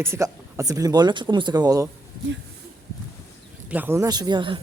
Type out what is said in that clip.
А це, блін, больно, якщо комусь таке в голову? Бля, головне, щоб я.